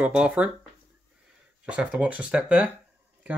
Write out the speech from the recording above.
Our bathroom. Just have to watch the step there.